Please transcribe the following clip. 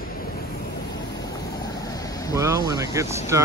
Well, when it gets dark.